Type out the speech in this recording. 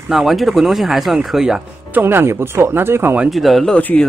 那玩具的滚动性还算可以啊，重量也不错。那这一款玩具的乐趣。